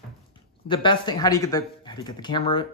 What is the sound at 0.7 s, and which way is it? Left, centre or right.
Speech, centre.